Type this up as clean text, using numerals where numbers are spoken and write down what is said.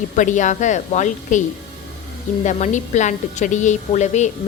இப்படியாக வாழ்க்கை இந்த மணி பிளான்ட் செடியைப் போலவே.